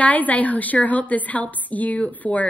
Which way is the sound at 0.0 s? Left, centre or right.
Left.